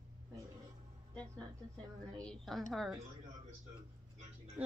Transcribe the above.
Wait a minute. That's not the same one I used on her. In late August of 19.